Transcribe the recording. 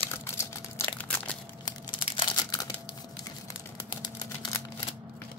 (no speech)